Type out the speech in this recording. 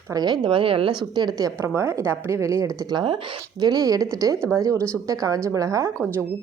பாருங்கள், இந்த மாதிரி நல்லா சுட்டு எடுத்து அப்புறமா இதை அப்படியே வெளியே எடுத்துக்கலாம். வெளியே எடுத்துகிட்டு இந்த மாதிரி ஒரு சுட்ட காஞ்ச மிளகா, கொஞ்சம்.